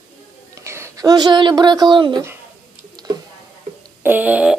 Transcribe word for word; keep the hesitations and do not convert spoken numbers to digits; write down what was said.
Şunu şöyle bırakalım bir. Ee,